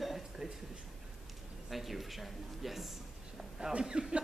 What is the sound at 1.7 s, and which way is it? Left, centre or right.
Speech, centre.